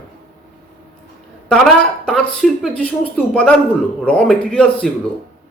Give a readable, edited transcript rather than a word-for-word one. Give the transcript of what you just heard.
তারা তাঁত শিল্পের যে সমস্ত উপাদানগুলো, র মেটেরিয়ালস যেগুলো,